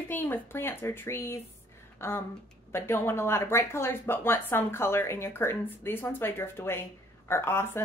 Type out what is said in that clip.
Theme with plants or trees, but don't want a lot of bright colors, but want some color in your curtains. These ones by Driftaway are awesome.